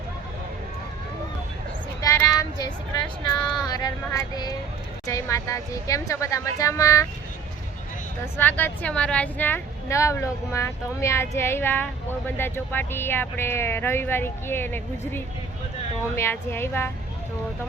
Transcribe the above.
સીતારામ, જય શ્રી કૃષ્ણ, હર હર મહાદેવ, જય માતાજી. કેમ છો બધા, મજામાં? તો સ્વાગત છે અમારું આજના નવા વ્લોગમાં. તો અમે આજે આવ્યા પોરબંદર ચોપાટી, આપણે રવિવારી કહીએ ને ગુજરી. તો અમે આજે આવ્યા તો.